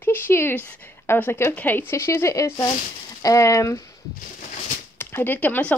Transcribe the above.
Tissues. I was like, okay, tissues it is then. I did get myself